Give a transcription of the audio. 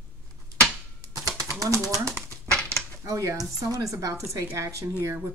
One more. Oh yeah, someone is about to take action here with